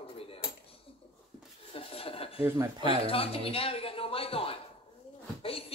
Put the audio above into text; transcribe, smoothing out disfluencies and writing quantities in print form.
Here's my pattern. Talk to me now. You got no mic on. Hey.